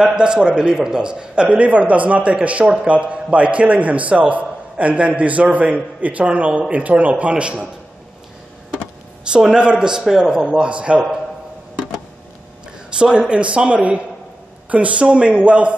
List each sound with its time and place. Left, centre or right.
0.0 s a man's voice: centre
9.3 s a man's voice: centre
12.9 s a man's voice: right